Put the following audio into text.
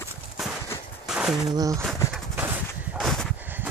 Got a little.